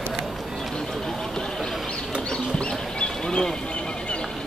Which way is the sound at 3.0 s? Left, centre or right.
Left.